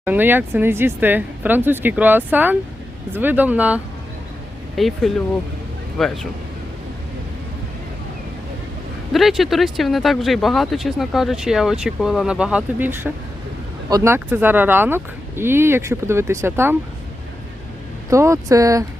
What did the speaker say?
Ну як це не з'їсти французький круасан з видом на Ейфелеву вежу? До речі, туристів не так вже й багато, чесно кажучи, я очікувала набагато більше. Однак це зараз ранок, і якщо подивитися там, то це.